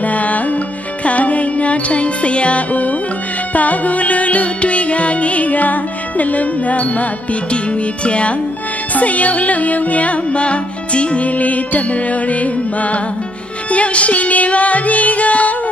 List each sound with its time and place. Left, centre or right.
0.0 s music: left